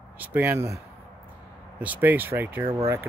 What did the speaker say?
Span the space right there where I can.